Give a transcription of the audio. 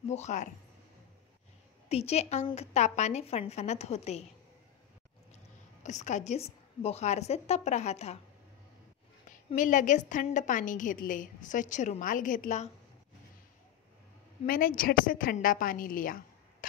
बुखार. तिचे अंग तापाने फणफणत होते. उसका जिस्म बुखार से तप रहा था. मी लगेच थंड पाणी घेतले, स्वच्छ रुमाल घेतला. मैंने झट से ठंडा पानी लिया.